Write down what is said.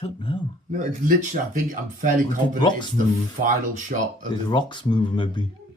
Don't know. No, it's literally, I think I'm fairly confident it's the final shot of Did rocks move, maybe?